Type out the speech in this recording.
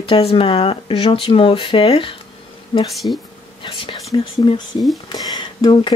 Taz m'a gentiment offert. Merci. Merci, merci, merci, merci. Donc